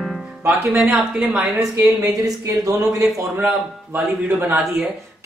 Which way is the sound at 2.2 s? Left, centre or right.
Right.